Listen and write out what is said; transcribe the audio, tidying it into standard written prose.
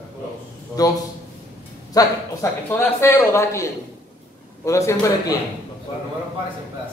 2. O sea que esto da 0, ¿da quién? ¿O da siempre quién? Los números pares siempre da.